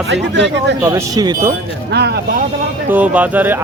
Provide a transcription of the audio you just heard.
আছে, তবে সীমিত। তো বাজারে।